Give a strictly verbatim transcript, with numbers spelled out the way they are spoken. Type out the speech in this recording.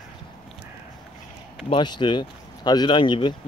Başlığı Haziran gibi.